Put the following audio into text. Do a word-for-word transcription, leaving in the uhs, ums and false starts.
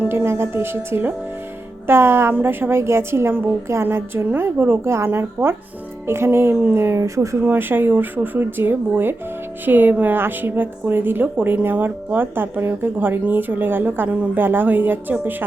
তিনটে নাগাদ এসেছিলো। তা আমরা সবাই গেছিলাম বউকে আনার জন্য। এবার ওকে আনার পর এখানে শ্বশুরমশাই, ওর শ্বশুর যে বউয়ের, সে আশীর্বাদ করে দিল। করে নেওয়ার পর তারপরে ওকে ঘরে নিয়ে চলে গেল, কারণ বেলা হয়ে যাচ্ছে, ওকে।